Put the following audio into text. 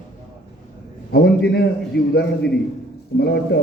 अवंतीनं जी उदाहरणं दिली, मला वाटतं.